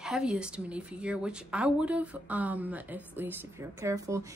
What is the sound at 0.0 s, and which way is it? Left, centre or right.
A woman's voice, centre.